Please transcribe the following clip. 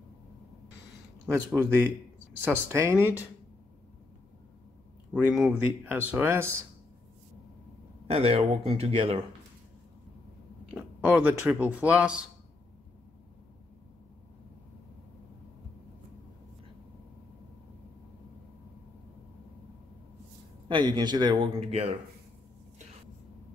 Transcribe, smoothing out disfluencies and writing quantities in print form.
Let's put the sustain it, remove the SOS, and they are working together. Or the triple flush. And you can see they are working together.